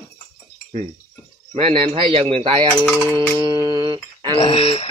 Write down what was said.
Mấy anh em thấy dân miền Tây ăn.